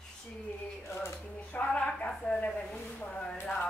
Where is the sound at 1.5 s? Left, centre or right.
Left.